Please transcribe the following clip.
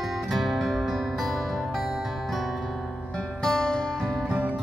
(no speech)